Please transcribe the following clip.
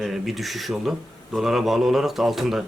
Bir düşüş oldu. Dolara bağlı olarak da altın da.